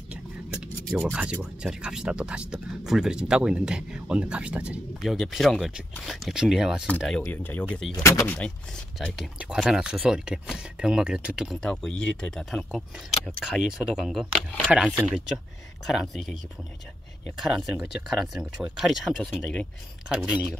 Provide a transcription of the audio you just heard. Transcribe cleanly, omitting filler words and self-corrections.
이렇게 요걸 가지고 저리 갑시다. 또 다시 또 블루베리 지금 따고 있는데 얼른 갑시다. 저리. 여기에 필요한 걸 준비해 왔습니다. 이제 여기에서 이거 할 겁니다. 자, 이렇게 과산화수소 이렇게 병마개를 두 뚜껑 따고 2리터에다 타놓고, 가위 소독한 거, 칼 안 쓰는 거 있죠? 칼 안 쓰는 이게 보냐 이제. 칼 안 쓰는 거 있죠? 칼 안 쓰는 거 좋아요. 칼이 참 좋습니다. 이거 칼 우리는 이거.